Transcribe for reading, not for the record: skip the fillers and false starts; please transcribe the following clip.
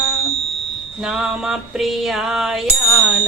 నామప్రియాయ.